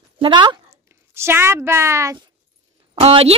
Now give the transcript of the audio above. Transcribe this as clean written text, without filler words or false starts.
लगाओ, शाबाश। और ये।